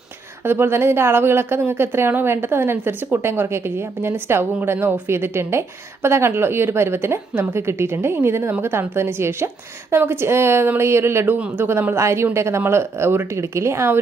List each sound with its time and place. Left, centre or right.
0.4 s a woman's voice: right
11.3 s a man's voice: centre
11.6 s a woman's voice: right